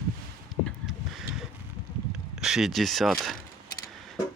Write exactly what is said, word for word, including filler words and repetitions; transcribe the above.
шістдесят.